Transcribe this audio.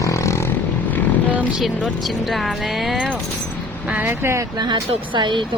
เริ่มชินรถชินราแล้ว มาแรกๆนะคะ ตกใจตก